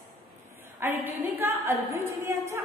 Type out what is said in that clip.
आणि ट्युनिका अल्ब्युजिनियाच्या.